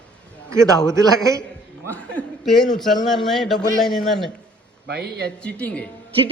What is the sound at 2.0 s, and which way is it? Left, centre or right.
A woman's voice, centre.